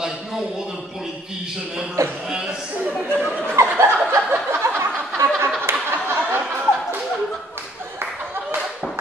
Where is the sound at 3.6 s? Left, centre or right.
Right.